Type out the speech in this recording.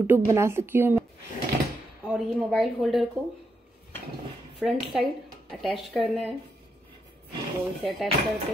YouTube बना सकती हूँ। और ये मोबाइल होल्डर को front side attach करना है, तो इसे अटैच करते।